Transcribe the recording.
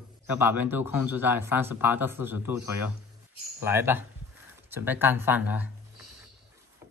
要把温度控制在38到40度左右。来吧，准备干饭了。